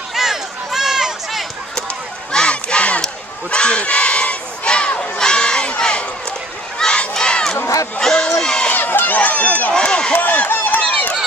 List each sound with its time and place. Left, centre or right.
0.1 s run: centre
2.3 s battle cry: left
3.4 s crowd: left
6.8 s crowd: centre
8.0 s a sound: centre
8.7 s run: left
9.2 s run: left
9.7 s run: left
10.1 s run: left